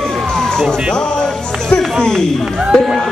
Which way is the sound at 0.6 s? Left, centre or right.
Centre.